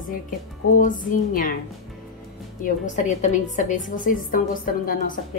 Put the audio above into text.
Que é cozinhar. E eu gostaria também de saber se vocês estão gostando da nossa